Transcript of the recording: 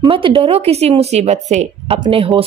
मत डरो किसी मुसीबत से, अपने हौसलों।